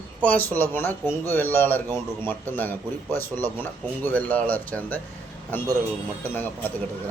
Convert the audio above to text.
குறிப்பாக சொல்ல போனால் கொங்கு வெள்ளாளர் கவுண்டருக்கு மட்டும்தாங்க. குறிப்பாக சொல்ல போனால் கொங்கு வெள்ளாளர் சேர்ந்த நண்பர்களுக்கு மட்டும்தாங்க பார்த்துக்கிட்டு இருக்கிறேன்.